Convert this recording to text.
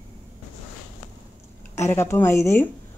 അര കപ്പ് മൈദയും.